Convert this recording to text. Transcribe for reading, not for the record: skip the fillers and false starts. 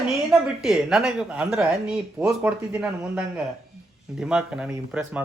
ನೀನ ಬಿಟ್ಟಿ ನನಗೆ. ಅಂದ್ರ ನೀ ಪೋಸ್ ಕೊಡ್ತಿದ್ದಿ ನಾನು ಮುಂದಂಗ, ದಿಮಾಕ್ ನನಗೆ ಇಂಪ್ರೆಸ್.